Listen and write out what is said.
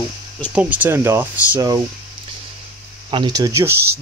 This pump's turned off, so I need to adjust